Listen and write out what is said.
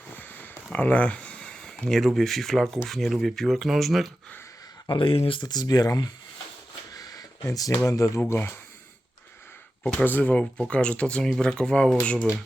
Ale nie lubię fiflaków, nie lubię piłek nożnych, ale je niestety zbieram. Więc nie będę długo pokazywał. Pokażę to, co mi brakowało, żeby